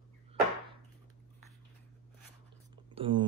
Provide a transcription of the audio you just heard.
Boom.